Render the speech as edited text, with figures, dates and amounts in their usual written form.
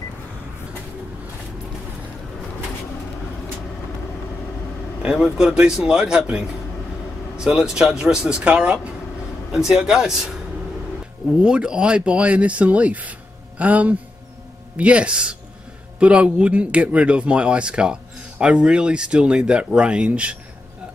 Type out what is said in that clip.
And we've got a decent load happening. So let's charge the rest of this car up and see how it goes. Would I buy a Nissan Leaf? Yes, but I wouldn't get rid of my ICE car. I really still need that range.